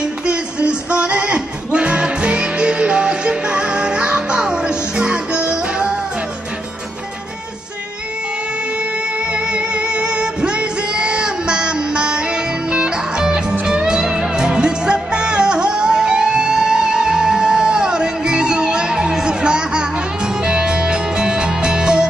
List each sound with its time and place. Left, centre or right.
0.3 s music: centre
9.3 s music: right